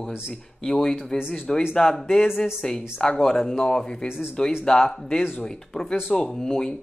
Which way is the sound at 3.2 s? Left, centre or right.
Centre.